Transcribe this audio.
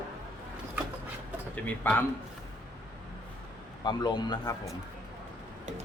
จะมีปั๊มลมนะครับผม